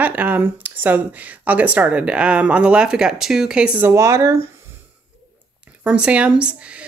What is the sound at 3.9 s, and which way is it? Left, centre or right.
Speech, right.